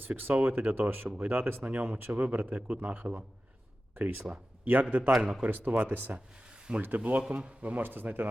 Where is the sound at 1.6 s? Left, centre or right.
Right.